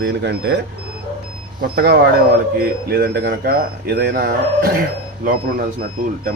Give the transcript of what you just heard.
దేనికంటే కొత్తగా వాడే వాళ్ళకి, లేదంటే కనుక ఏదైనా లోపల ఉండాల్సిన టూల్.